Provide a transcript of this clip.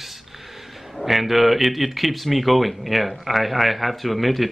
And it keeps me going. Yeah, I have to admit it.